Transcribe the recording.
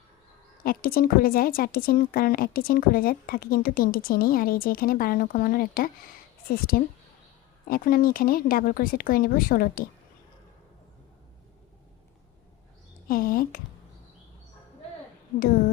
একটি চেন খুলে যায়, চারটি চেন, কারণ একটি চেন খুলে যায়, থাকে কিন্তু তিনটি চেনই। আর এই যে এখানে বাড়ানো কমানোর একটা সিস্টেম। এখন আমি এখানে ডাবল ক্রোশেট করে নেব 16টি। 1 2।